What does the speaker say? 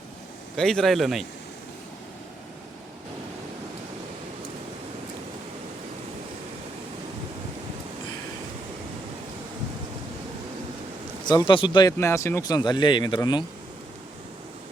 काहीच राहिलं नाही. चालता सुद्धा येत नाही असे नुकसान झाले आहे मित्रांनो.